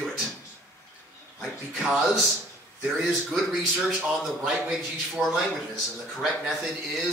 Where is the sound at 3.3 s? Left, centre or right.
Centre.